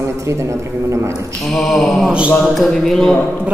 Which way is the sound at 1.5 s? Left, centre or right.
Centre.